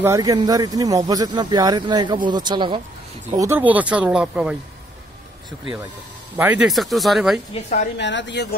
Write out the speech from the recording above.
के अंदर इतनी मोहब्बत, इतना प्यार, इतना एक बहुत अच्छा लगा। कबूतर बहुत अच्छा दौड़ा आपका भाई। शुक्रिया भाई। भाई देख सकते हो सारे भाई, ये सारी मेहनत ये।